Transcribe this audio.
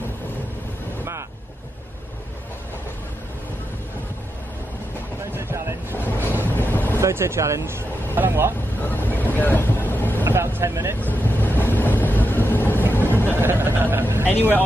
Matt. Photo challenge. Photo challenge. How long what? How long we can go? About 10 minutes. Anywhere.